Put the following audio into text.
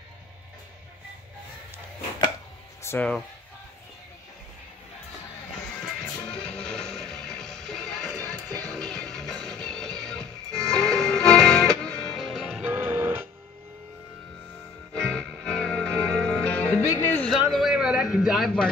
So The big news is on the way right after Dive Bar.